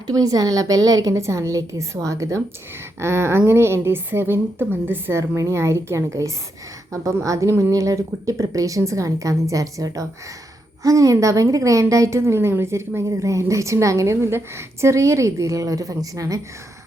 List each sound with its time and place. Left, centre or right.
0.1 s a woman's voice: right
5.4 s a woman's voice: right